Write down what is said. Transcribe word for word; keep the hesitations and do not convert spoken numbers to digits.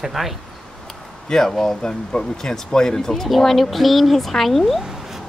Tonight. Yeah, well then, but we can't splay it until tomorrow. You want to clean his hiney?